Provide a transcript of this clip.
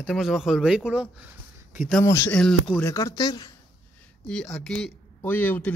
Metemos debajo del vehículo, quitamos el cubrecárter y aquí hoy he utilizado.